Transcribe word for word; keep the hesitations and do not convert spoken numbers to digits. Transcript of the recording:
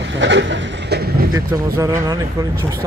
Pitamo Zorana Nikolića šta.